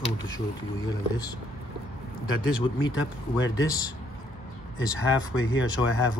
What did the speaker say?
I want to show it to you here like this, that this would meet up where this is halfway here. So I have